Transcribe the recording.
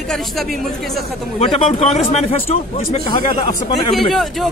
का रिश्ता भी मुल्क के साथ खत्म हो। What about Congress manifesto जिसमें कहा गया था अफस्पा? जो।